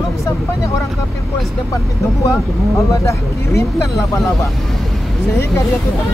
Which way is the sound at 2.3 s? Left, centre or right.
Left.